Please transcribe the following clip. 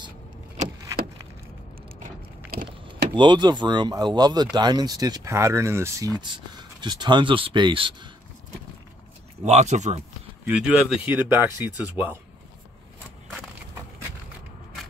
Loads of room. I love the diamond stitch pattern in the seats. Just tons of space. Lots of room. You do have the heated back seats as well.